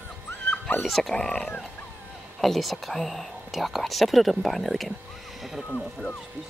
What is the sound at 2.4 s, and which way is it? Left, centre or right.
Speech, centre.